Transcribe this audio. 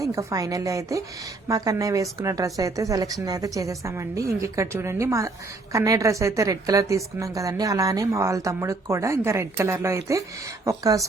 ఇంకా ఫైనల్లీ అయితే మా కన్నయ్య వేసుకున్న డ్రెస్ అయితే సెలెక్షన్ అయితే చేసేసామండి. ఇంక ఇక్కడ చూడండి, మా కన్నయ్య డ్రెస్ అయితే రెడ్ కలర్ తీసుకున్నాం కదండి. అలానే మా వాళ్ళ తమ్ముడికి కూడా ఇంకా రెడ్ కలర్లో అయితే ఒక